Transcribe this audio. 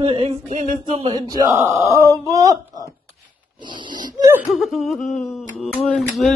Explain this to my job.